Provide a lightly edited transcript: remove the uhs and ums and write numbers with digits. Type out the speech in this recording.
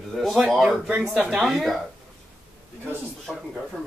This Well, what, you bring stuff down here? That. Because it's the fucking government.